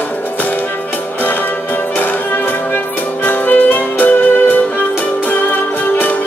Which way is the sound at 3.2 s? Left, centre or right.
Left.